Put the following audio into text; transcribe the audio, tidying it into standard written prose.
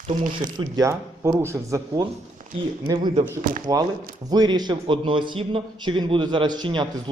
Тому що суддя порушив закон і, не видавши ухвали, вирішив одноосібно, що він буде зараз вчиняти злочин.